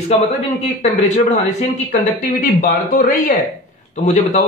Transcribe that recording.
इसका मतलब इनकी टेम्परेचर बढ़ाने से इनकी कंडक्टिविटी बढ़ तो रही है। तो मुझे बताओ।